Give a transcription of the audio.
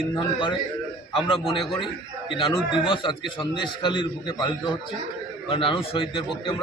ইন্ধন করে। আমরা মনে করি যে নানুর দিবস আজকে সন্দেশখালীর বুকে পালিত হচ্ছে বা নানুর শহীদদের পক্ষে আমরা।